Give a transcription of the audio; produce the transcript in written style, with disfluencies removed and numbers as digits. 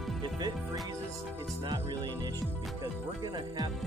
If it freezes, it's not really an issue because we're gonna have to